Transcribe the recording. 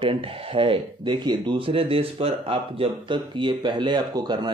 है। देखिए, दूसरे देश पर आप जब तक ये पहले आपको करना।